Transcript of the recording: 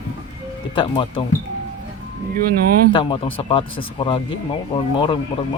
Kita mo atong Yun oh. Kita mo atong sapatos sa Sakuragi. Mao murag.